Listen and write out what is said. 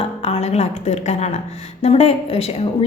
ആളുകളാക്കി തീർക്കാനാണ്. നമ്മുടെ.